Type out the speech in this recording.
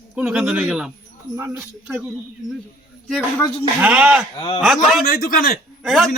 কোন খান্দা নিয়ে গেলাম? মানুষ তাই করুন। হ্যাঁ। তুমি এই দোকানে।